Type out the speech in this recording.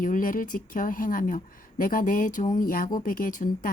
율례를 지켜 행하며 내가 내 종 야곱에게 준